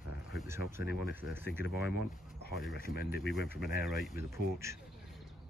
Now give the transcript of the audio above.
I hope this helps anyone if they're thinking of buying one. I highly recommend it. We went from an Air8 with a porch.